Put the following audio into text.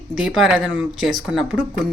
దీపారాధన చేసుకున్నప్పుడు.